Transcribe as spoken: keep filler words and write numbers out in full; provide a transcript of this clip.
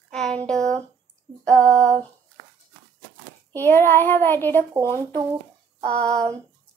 And uh, uh, here I have added a cone to uh,